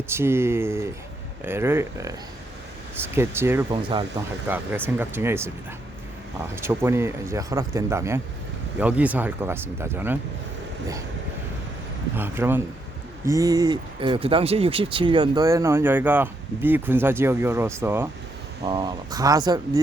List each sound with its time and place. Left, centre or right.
0.1 s speech: centre
3.2 s speech: centre
6.6 s speech: centre
12.1 s speech: centre